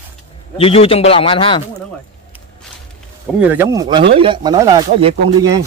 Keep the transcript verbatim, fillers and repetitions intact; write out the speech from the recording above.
Vui vui trong lòng anh ha. Đúng rồi, đúng rồi. Cũng như là giống một lời hứa vậy đó, mà nói là có việc con đi nghe.